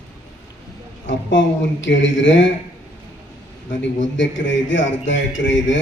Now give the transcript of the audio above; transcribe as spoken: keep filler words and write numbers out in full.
ಅಪ್ಪ ಅವನ್ ಕೇಳಿದರೆ ನನಗೆ ಒಂದು ಎಕರೆ ಇದೆ, ಅರ್ಧ ಎಕರೆ ಇದೆ.